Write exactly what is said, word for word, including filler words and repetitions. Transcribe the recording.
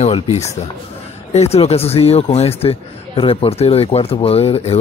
Golpista. Esto es lo que ha sucedido con este reportero de Cuarto Poder, Eduardo.